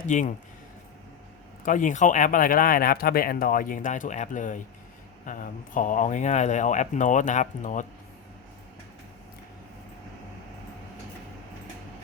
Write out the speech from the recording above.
ยิง ก็ยิงเข้าแอปอะไรก็ได้นะครับ ถ้าเป็น Android ยิงได้ทุกแอปเลย ขอเอาง่ายๆเลยเอาแอป Note นะครับ Note